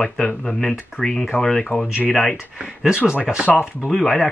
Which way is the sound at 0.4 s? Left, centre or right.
Centre.